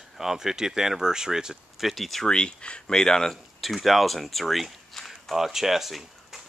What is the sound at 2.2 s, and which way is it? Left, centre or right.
Speech, centre.